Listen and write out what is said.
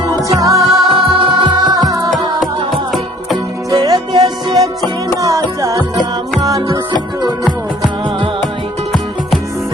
যে দেশে চেনা জানা মানুষ কোনো নাই।